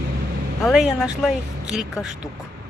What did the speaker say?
Але я знайшла їх кілька штук.